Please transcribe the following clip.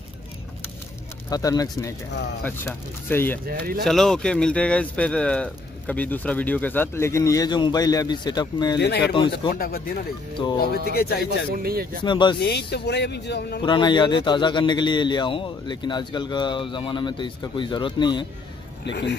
खतरनाक स्नेक है। अच्छा सही है, चलो ओके, मिलते हैं गाइस फिर कभी दूसरा वीडियो के साथ। लेकिन ये जो मोबाइल है अभी सेटअप में लेके आता हूँ इसको, तो इसमें बस पुराना यादें ताज़ा करने के लिए लिया हूँ, लेकिन आजकल का ज़माना में तो इसका कोई ज़रूरत नहीं है, लेकिन।